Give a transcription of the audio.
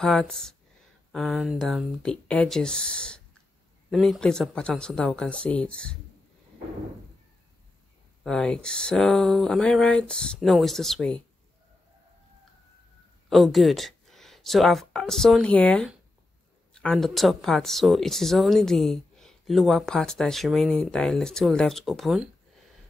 Parts and the edges. Let me place a pattern so that we can see it. Like so. Am I right? No, it's this way. Oh, good. So I've sewn here and the top part, so it is only the lower part that's remaining that is still left open.